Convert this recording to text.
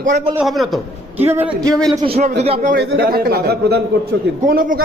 পরে বললে হবে না তো, কিভাবে ইলেকশন শুরু হবে যদি আপনি আমার এজেন্টকে থাকতে না দেন? বাধা প্রদান করছো কিন্তু। কোনো প্রকার।